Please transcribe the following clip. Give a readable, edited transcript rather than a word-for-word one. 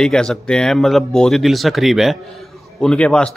कह सकते हैं, मतलब बहुत ही दिल से करीब है उनके पास।